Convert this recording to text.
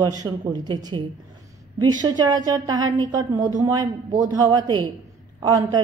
বর্ষণ করিতেছে। বিশ্বচরাচর তাহার নিকট মধুময় বোধ হওয়াতে অন্তর।